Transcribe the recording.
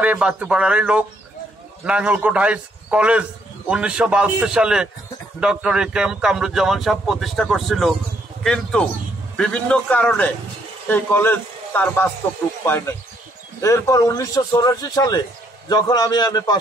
এই বাতুপাড়ারই লোক। Nangalkot high college 1972 সালে doctor AKM Kamruzzaman সাহেব প্রতিষ্ঠা করছিল, কিন্তু বিভিন্ন কারণে এই কলেজ তার বাস্তব রূপ পায় নাই। এরপর 1984 সালে যখন আমি MA pass